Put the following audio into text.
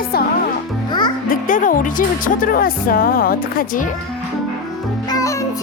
늑대가 우리 집을 쳐들어왔어. 어떡하지?